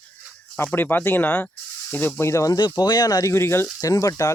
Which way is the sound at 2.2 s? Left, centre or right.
Left.